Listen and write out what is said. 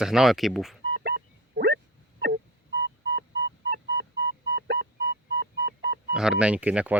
Сигнал, який був. Гарненький на.